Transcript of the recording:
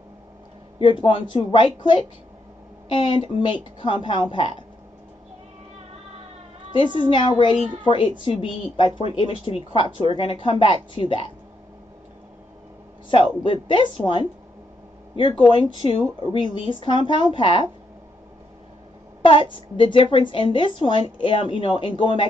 You're going to right click and make compound path. This is now ready for it to be, like for an image to be cropped to. We're going to come back to that. So with this one, you're going to release compound path. But the difference in this one, in going back